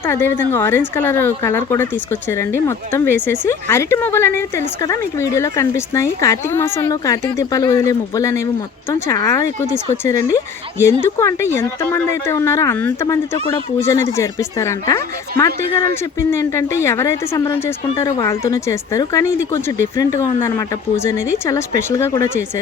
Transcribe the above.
అదేవిధంగా orange colour కూడా తీసుకొచ్చారండి. మొత్తం వేసేసి అరటి మువ్వలు అనేవి తెలుసు కదా మీకు, వీడియోలో కనిపిస్తున్నాయి. కార్తీక మాసంలో కార్తీక దీపాలు వదిలే మువ్వలు అనేవి మొత్తం చాలా ఎక్కువ తీసుకొచ్చారండి. ఎందుకు అంటే ఎంతమంది అయితే ఉన్నారో అంతమందితో కూడా పూజ అనేది జరిపిస్తారంట. మా అత్తయ్య గారు చెప్పింది ఏంటంటే ఎవరైతే సంబరం చేసుకుంటారో వాళ్ళతోనే చేస్తారు. కానీ ఇది కొంచెం డిఫరెంట్గా ఉందన్నమాట. పూజ అనేది చాలా స్పెషల్గా కూడా చేశారు.